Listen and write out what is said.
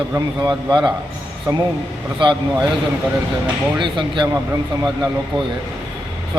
બ્રહ્મ સમાજ દ્વારા સમૂહ પ્રસાદનું આયોજન કરેલ છે અને બહોળી સંખ્યામાં બ્રહ્મ સમાજના લોકોએ.